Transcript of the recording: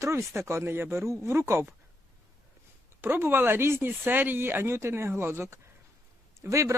Стакани я беру в рукав. Пробувала різні серії анютиних глазок. Вибрала.